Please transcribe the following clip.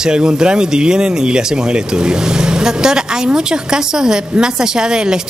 Hacer algún trámite y vienen y le hacemos el estudio. Doctor, hay muchos casos de, más allá del estudio.